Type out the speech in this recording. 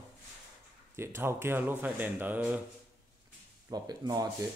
Ces dhau kiag lub fais dees ntawd los pem no ces.